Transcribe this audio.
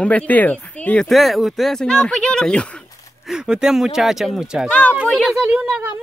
Un vestido. Y usted, señor. No, pues yo lo Señor. Usted muchacha, muchacha. No, pues yo salió una.